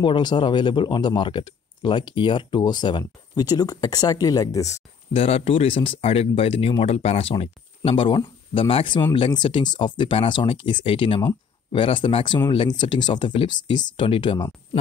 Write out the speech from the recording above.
Models are available on the market, like ER207, which look exactly like this. There are two reasons I didn't buy the new model Panasonic. Number 1, the maximum length settings of the Panasonic is 18 mm, whereas the maximum length settings of the Philips is 22 mm.